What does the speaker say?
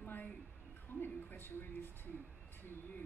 My comment and question really is to you.